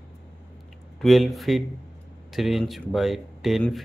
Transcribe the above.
12 feet 3 inch by 10।